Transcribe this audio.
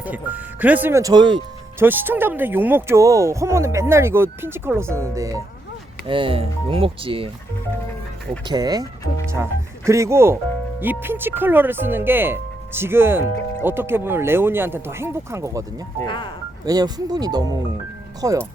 그랬으면 저 시청자분들 욕먹죠. 허머는 맨날 이거 핀치 컬러 쓰는데. 예, 욕먹지. 오케이. 자, 그리고 이 핀치 컬러를 쓰는 게 지금 어떻게 보면 레온이한테 더 행복한 거거든요. 네. 왜냐면 흥분이 너무 커요.